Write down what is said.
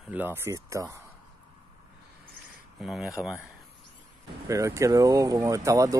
La fiesta. Una mieja más. Pero es que luego, como estaba todo